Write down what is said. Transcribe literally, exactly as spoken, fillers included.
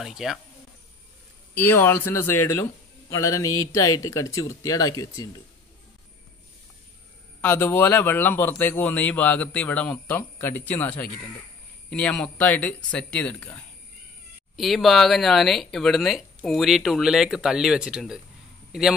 കാണിക്കാം. ഈ ഹോൾസിന്റെ സൈഡിലും വളരെ നീറ്റായിട്ട് കടിച്ച് വൃത്തികേടാക്കി വെച്ചിട്ടുണ്ട്. അതുപോലെ വെള്ളം പുറത്തേക്ക് പോകുന്ന ഈ ഭാഗത്ത് ഇവിടെ മൊത്തം കടിച്ച് നാശമാക്കിയിട്ടുണ്ട്. ഇനി ഞാൻ മൊത്തമായിട്ട് സെറ്റ് ചെയ്തെടുക്കുകയാണ്. ഈ ഭാഗം ഞാൻ ഇവിടുന്ന് ഊരിയിട്ട് ഉള്ളിലേക്ക് തള്ളി വെച്ചിട്ടുണ്ട്. ഇത് ഞാൻ